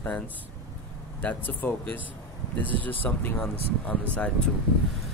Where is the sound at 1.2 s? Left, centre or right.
Left.